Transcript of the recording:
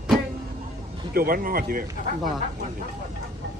โจวันมาหอดทีเนี่ย บ่